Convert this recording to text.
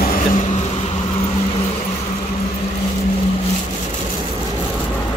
(no speech)